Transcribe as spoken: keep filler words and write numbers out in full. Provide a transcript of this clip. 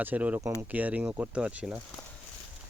গাছের ওরকম কেয়ারিংও করতে পারছি না।